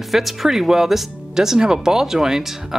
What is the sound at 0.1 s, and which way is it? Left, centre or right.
Speech, centre.